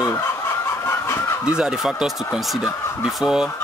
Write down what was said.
These are the factors to consider before.